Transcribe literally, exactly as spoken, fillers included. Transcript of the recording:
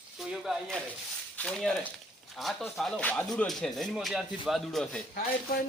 તું યોગા અહીંયા રે, તું અહીંયા રે. આ તો સાલો વાદુડો છે, જન્મો ત્યારથી જ વાદુડો છે. સાહેબ કોઈ.